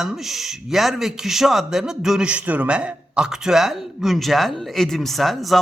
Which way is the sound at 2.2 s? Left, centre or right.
Right.